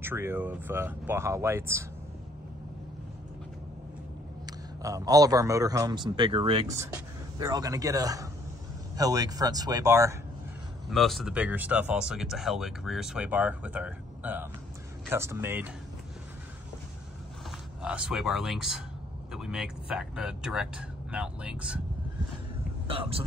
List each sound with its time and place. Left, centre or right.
0.0 s a man's voice: centre
4.5 s a man's voice: centre
10.9 s a man's voice: centre
17.5 s speech: centre
22.8 s speech: right